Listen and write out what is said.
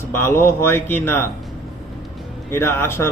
ভালো হয় কি না এটা আশা।